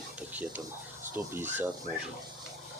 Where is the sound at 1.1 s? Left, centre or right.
Centre.